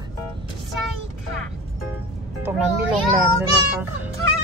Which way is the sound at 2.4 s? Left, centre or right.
Centre.